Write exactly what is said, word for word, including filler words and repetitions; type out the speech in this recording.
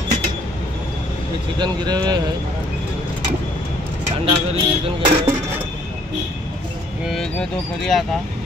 ये chicken gravy है, अंडा curry, chicken gravy. ये वेज में दो करी आता।